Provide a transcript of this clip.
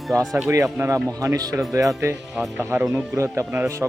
তো আশা করি আপনারা মহান ঈশ্বরের দয়াতে আর তাহার অনুগ্রহতে আপনারা।